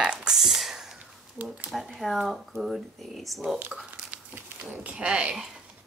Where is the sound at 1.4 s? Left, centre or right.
Right.